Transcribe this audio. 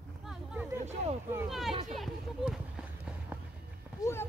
Buya.